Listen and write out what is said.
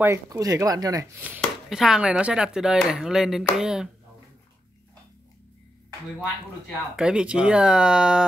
Quay cụ thể các bạn cho này. Cái thang này nó sẽ đặt từ đây này, nó lên đến cái vị trí.